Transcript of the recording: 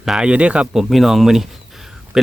หลายอยู่เด้ครับผมพี่น้องมื้อนี้